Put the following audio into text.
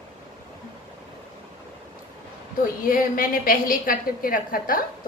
तो ये मैंने पहले ही कट करके रखा था। तो